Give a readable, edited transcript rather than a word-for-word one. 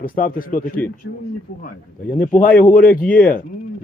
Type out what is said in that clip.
Представтесь, хто такі. Чому ви мені пугаєте? Та я не пугаю, говорю, як є. Чому ви мені